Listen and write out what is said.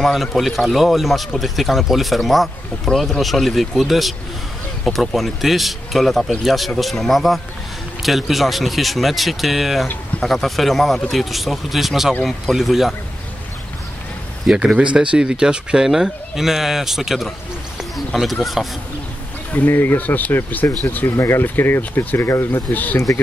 Ομάδα είναι πολύ καλό, όλοι μας υποδεχτήκανε πολύ θερμά, ο πρόεδρος, όλοι οι διοικούντες, ο προπονητής και όλα τα παιδιά εδώ στην ομάδα, και ελπίζω να συνεχίσουμε έτσι και να καταφέρει η ομάδα να πετύχει τους στόχους της μέσα από πολλή δουλειά. Η ακριβής θέση η δικιά σου ποια είναι; Είναι στο κέντρο, αμυντικό χαφ. Είναι για σας, πιστεύεις, έτσι, μεγάλη ευκαιρία για τους πιτσιρικάδες με τις συνθήκες;